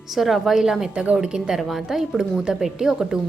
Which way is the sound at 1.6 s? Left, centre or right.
Centre.